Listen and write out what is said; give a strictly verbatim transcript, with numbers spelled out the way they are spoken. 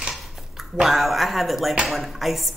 Wow, I have it like on ice.